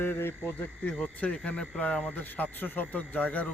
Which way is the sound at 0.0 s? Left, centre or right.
Left.